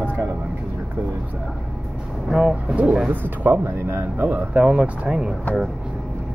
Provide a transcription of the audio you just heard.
Moscato then, because you're clearly upset. No, it's okay. Ooh, this is $12.99. Bella. That one looks tiny. Or.